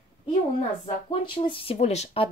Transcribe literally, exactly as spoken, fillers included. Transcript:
И у нас закончилась всего лишь одна.